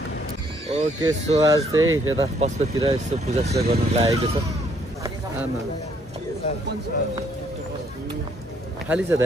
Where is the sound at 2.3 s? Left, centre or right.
Right.